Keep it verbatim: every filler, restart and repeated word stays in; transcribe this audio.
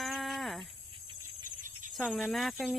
ช่องนานาแฟมิ